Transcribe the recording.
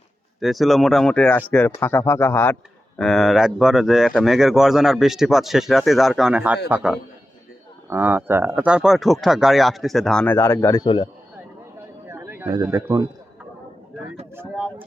তো এই ছিল মোটামুটি আজকের ফাঁকা ফাঁকা হাট। রাতভর যে একটা মেঘের গর্জন আর বৃষ্টিপাত শেষ রাতে, যার কারণে হাট ফাঁকা। আচ্ছা, তারপরে টুকটাক গাড়ি আসতেছে, ধানে আরেক গাড়ি চলে। এই যে দেখুন।